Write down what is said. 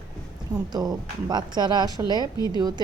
তো বাচ্চারা আসলে ভিডিওতে।